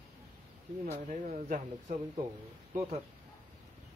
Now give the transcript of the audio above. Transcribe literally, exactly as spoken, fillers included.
Thế nhưng mà thấy là giảm được sâu bệnh tổ tốt thật.